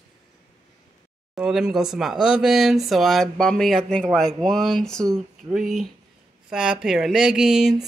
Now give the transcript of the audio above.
So let me go to my oven. So I bought me, I think, like 1, 2, 3, 5 pair of leggings.